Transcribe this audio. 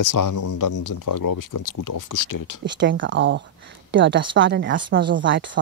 Und dann sind wir, glaube ich, ganz gut aufgestellt. Ich denke auch. Ja, das war dann erstmal soweit von.